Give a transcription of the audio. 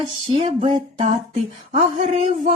Щебетати, а грива.